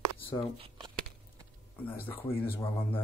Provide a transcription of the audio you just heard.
So, and there's the Queen as well on there.